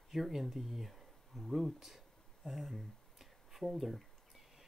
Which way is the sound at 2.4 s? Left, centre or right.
Centre.